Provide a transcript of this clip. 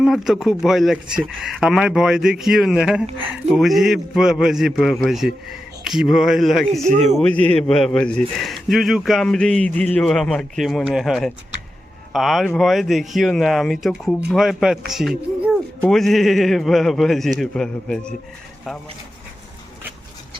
আমার তো খুব ভয় লাগছে, আমার ভয় দেখিও না। ওরে বাবাজি বাবাজি, কি ভয় লাগছে। ওরে বাবাজি, জুজু কামড়েই দিল আমাকে মনে হয়। আর ভয় দেখিও না, আমি তো খুব ভয় পাচ্ছি। ওরে বাবাজি বাবাজি, আমার।